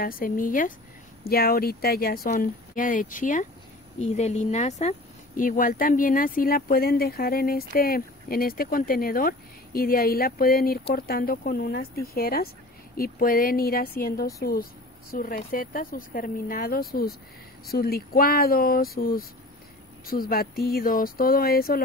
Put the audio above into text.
Las semillas ya ahorita ya son de chía y de linaza. Igual también así la pueden dejar en este contenedor y de ahí la pueden ir cortando con unas tijeras y pueden ir haciendo sus recetas, sus germinados, sus licuados, sus batidos, todo eso.